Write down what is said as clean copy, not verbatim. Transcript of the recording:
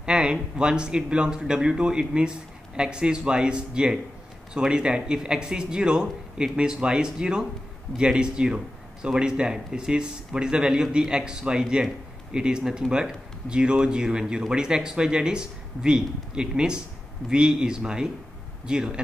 And once it belongs to W2, it means x is y is z. So what is that? If x is 0, it means y is 0, z is 0. So what is that? This is, what is the value of the x, y, z? It is nothing but 0, 0 and 0. What is the x, y, z is? V. It means V is my 0.